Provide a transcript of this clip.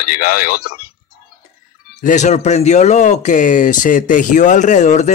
Llegada de otros. ¿Le sorprendió lo que se tejió alrededor de